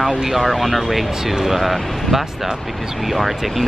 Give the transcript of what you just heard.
Now we are on our way to bus stop because we are taking